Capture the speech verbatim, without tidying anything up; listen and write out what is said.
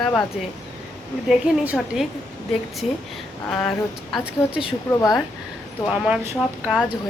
বাজে, আমি দেখিনি সঠিক, দেখছি। আর হচ্ছে আজকে হচ্ছে শুক্রবার, তো আমার সব কাজ হয়ে।